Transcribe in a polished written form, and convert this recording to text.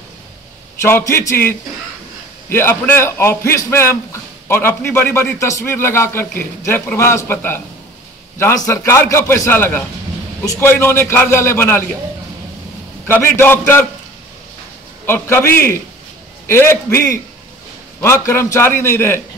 चौथी चीज, ये अपने ऑफिस में और अपनी बड़ी बड़ी तस्वीर लगा करके जयप्रभा अस्पताल, जहां सरकार का पैसा लगा, उसको इन्होंने कार्यालय बना लिया। कभी डॉक्टर और कभी एक भी वहां कर्मचारी नहीं रहे।